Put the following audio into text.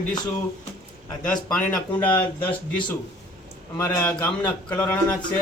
ડીશું, આ 10 પાણીના કુંડા, 10 ડીશું અમારા ગામના કલોરાણાના જ છે.